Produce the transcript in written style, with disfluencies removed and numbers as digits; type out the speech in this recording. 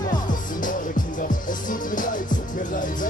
Das sind eure Kinder. Es tut mir leid, tut mir leid.